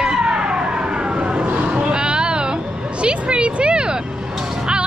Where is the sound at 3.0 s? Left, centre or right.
Right.